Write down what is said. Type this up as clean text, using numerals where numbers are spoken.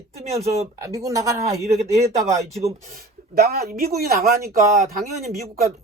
뜨면서 미국 나가라 이렇게 했다가 지금 미국이 나가니까 당연히 미국과.